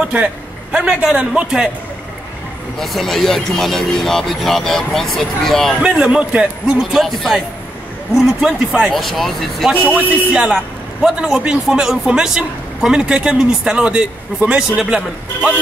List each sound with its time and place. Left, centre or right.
0.0 s a man's voice: centre
2.8 s speech: centre
5.8 s a man's voice: centre
6.8 s speech: centre
9.9 s a man's voice: centre